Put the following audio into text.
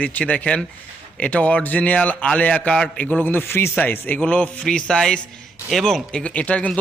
দিচ্ছি দেখেন, এটা অরিজিনাল আলিয়া কাট, এগুলো কিন্তু ফ্রি সাইজ, এগুলো ফ্রি সাইজ। এবং এটা কিন্তু